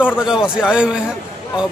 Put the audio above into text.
लोहरदगा वासी आए हुए हैं और।